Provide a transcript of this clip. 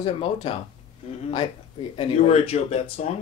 Was at Motown. Mm-hmm. Anyway. You were a Jobete song.